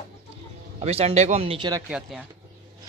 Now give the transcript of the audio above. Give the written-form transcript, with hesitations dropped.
अब इस अंडे को हम नीचे रख के आते हैं।